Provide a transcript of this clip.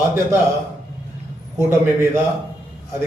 బాధ్యత కూటమి మీద. అది.